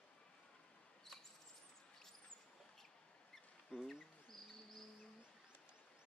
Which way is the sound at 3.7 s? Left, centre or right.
Right.